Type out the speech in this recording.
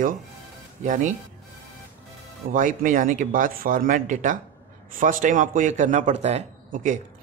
हो, यानी वाइप में जाने के बाद format data first time आपको ये करना पड़ता है, ओके।